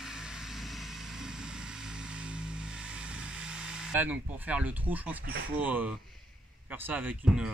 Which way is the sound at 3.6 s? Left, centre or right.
Centre.